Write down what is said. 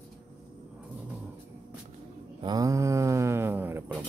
Ada kolam.